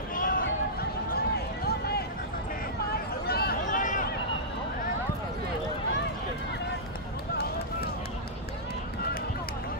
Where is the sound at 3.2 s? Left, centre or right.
Left.